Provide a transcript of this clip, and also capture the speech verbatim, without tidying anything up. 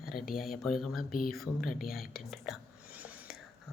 റെഡിയായി. അപ്പോഴേക്കും നമ്മളെ ബീഫും റെഡി ആയിട്ടുണ്ട് കേട്ടോ.